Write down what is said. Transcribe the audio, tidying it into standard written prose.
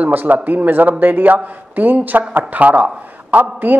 मसला 3 में ज़रब दे दिया, 3 6 18। अब 3।